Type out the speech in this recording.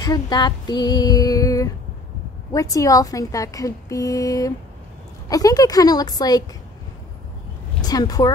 Could that be? What do you all think that could be? I think it kind of looks like tempura.